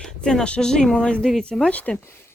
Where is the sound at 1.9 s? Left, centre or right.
Centre.